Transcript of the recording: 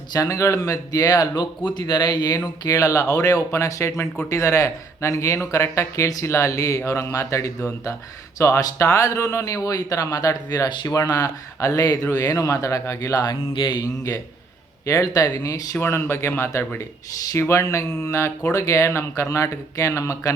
ಜನಗಳ ಮಧ್ಯೆ ಅಲ್ಲಿ ಹೋಗಿ ಕೂತಿದ್ದಾರೆ, ಏನೂ ಕೇಳಲ್ಲ. ಅವರೇ ಓಪನಾಗಿ ಸ್ಟೇಟ್ಮೆಂಟ್ ಕೊಟ್ಟಿದ್ದಾರೆ, ನನಗೇನು ಕರೆಕ್ಟಾಗಿ ಕೇಳಿಸಿಲ್ಲ ಅಲ್ಲಿ ಅವ್ರು ಹಂಗೆ ಮಾತಾಡಿದ್ದು ಅಂತ. ಸೊ ಅಷ್ಟಾದ್ರೂ ನೀವು ಈ ಥರ ಮಾತಾಡ್ತಿದ್ದೀರಾ, ಶಿವಣ್ಣ ಅಲ್ಲೇ ಇದ್ದರು, ಏನೂ ಮಾತಾಡೋಕ್ಕಾಗಿಲ್ಲ, ಹಂಗೆ ಹಿಂಗೆ ಹೇಳ್ತಾ ಇದ್ದೀನಿ. ಶಿವಣ್ಣನ ಬಗ್ಗೆ ಮಾತಾಡಬೇಡಿ. ಶಿವಣ್ಣನ ಕೊಡುಗೆ ನಮ್ಮ ಕರ್ನಾಟಕಕ್ಕೆ, ನಮ್ಮ.